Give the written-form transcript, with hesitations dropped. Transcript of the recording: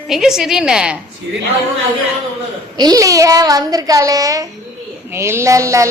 எங்க சிரின்னு? இல்லையே, வந்திருக்காளே. இல்ல இல்ல.